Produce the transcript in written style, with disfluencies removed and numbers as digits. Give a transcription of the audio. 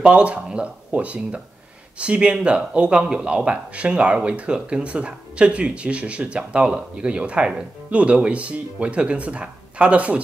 包藏了祸心的。西边的欧冈有老板，生儿维特根斯坦。这句其实是讲到了一个犹太人路德维希·维特根斯坦，他的父亲。